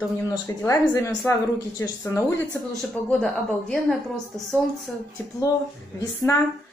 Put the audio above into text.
Потом немножко делами займем. Слава, руки чешутся на улице, потому что погода обалденная просто. Солнце, тепло, весна.